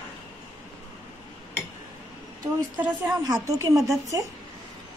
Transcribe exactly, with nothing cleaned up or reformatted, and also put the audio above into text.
तो इस तरह से हम हाथों की मदद से।